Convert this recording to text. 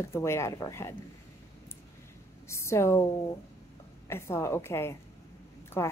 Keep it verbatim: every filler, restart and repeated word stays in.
Took the weight out of her head. So I thought, okay,